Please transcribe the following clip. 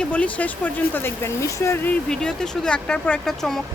বলি শেষ পর্যন্ত দেখবেন। মিশোয়ারির ভিডিওতে শুধু একটার পর একটা চমক।